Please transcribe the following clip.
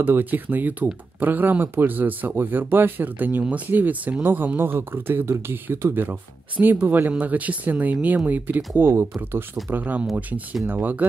Выкладывать их на YouTube. Программой пользуются Овербафер, Данил Мысливец и много-много крутых других ютуберов. С ней бывали многочисленные мемы и приколы про то, что программа очень сильно лагает.